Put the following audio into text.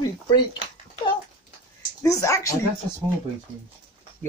Break. This is actually. Oh, that's a small basement.